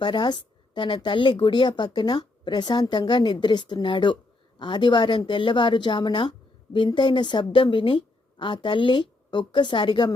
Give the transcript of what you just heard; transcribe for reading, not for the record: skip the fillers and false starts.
పరాస్ తన తల్లి గుడియా పక్కన ప్రశాంతంగా నిద్రిస్తున్నాడు. ఆదివారం తెల్లవారుజామున వింతైన శబ్దం విని ఆ తల్లి ఒక్కసారిగా